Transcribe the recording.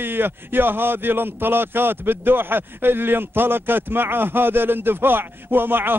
يا هذه الانطلاقات بالدوحة اللي انطلقت مع هذا الاندفاع ومع.